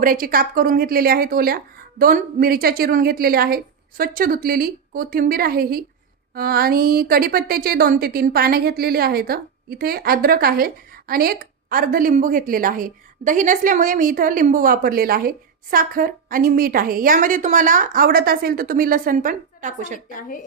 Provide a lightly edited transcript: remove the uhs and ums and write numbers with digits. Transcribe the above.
खोबऱ्याची काप करून घेतलेली आहेत ओल्या, 2 मिरच्या चिरून घेतलेल्या आहेत, स्वच्छ धुतलेली कोथिंबीर आहे ही, आणि कढीपत्त्याचे 2 ते 3 पानं घेतलेली आहेत. इथे अद्रक आहे आणि एक अर्ध लिंबू घेतलेला आहे. दही नसल्यामुळे मी इथं लिंबू वापरलेला आहे. साखर आणि मीठ आहे. यामध्ये तुम्हाला आवडत असेल तर तुम्ही लसण पण टाकू शकता आहे.